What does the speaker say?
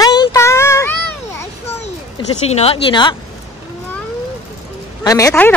Hay ta. Gì nữa, gì nữa? Rồi mẹ thấy.